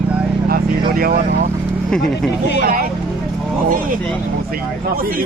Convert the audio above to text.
54ตัวเดียวอะเนาะ หมู่อะไร หมู่สี่ หมู่สี่